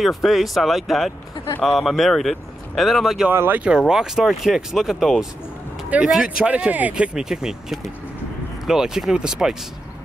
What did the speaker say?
Your face, I like that. I married it. And then I'm like, yo, I like your rockstar kicks. Look at those. They're If you try to kick me, kick me, kick me, kick me. No, like kick me with the spikes.